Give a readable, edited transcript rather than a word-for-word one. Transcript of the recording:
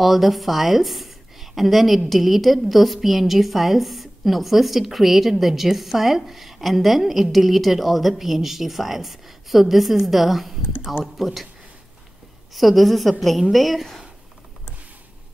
All the files, and then it deleted those PNG files. No, first it created the GIF file and then it deleted all the PNG files. So this is the output. So this is a plane wave.